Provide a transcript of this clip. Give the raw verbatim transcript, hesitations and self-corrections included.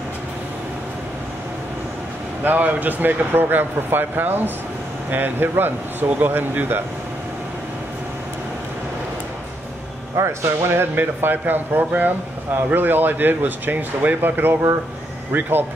Now I would just make a program for five pounds and hit run. So we'll go ahead and do that. All right, so I went ahead and made a five pound program. Uh, really all I did was change the weigh bucket over, recall